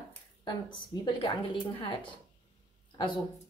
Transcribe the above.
zwiebelige Angelegenheit. Also